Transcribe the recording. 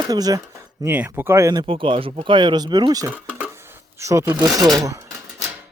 Вже. Ні, поки я не покажу. Поки я розберуся, що тут до чого.